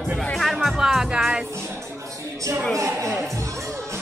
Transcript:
Say hi to my vlog, guys.